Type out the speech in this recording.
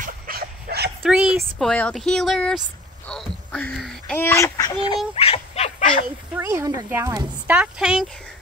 Three spoiled heelers and cleaning a 300-gallon stock tank.